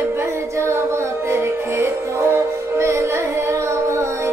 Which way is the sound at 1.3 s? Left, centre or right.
Right.